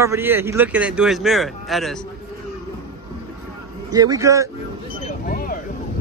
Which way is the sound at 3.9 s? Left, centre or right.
Centre.